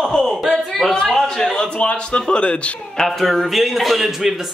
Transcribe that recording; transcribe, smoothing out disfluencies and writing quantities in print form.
Let's watch it. Let's watch the footage. After reviewing the footage, we have decided.